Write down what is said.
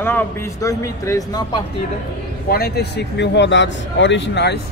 Ela é uma Biz 2013 na partida, 45 mil rodados originais.